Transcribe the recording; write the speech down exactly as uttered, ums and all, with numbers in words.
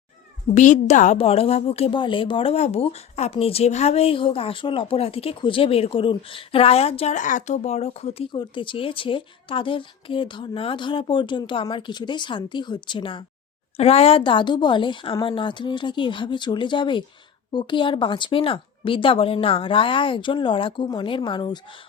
বিদ্যা বড়বাবুকে বলে, বড়বাবু, আপনি যেভাবেই হোক আসল অপরাধীকে খুঁজে বের করুন। রায়াত যার এত বড় ক্ষতি করতে চেয়েছে তাদেরকে না ধরা পর্যন্ত আমার কিছুতেই শান্তি হচ্ছে না। রায়ার দাদু বলে, আমার নাতনিটা কি এভাবে চলে যাবে? ও কি আর বাঁচবে না? বিদ্যা বলে, না, রায়া একজন লড়াকু মনের মানুষ।